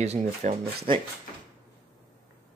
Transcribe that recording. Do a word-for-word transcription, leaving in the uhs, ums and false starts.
Using to film this thing.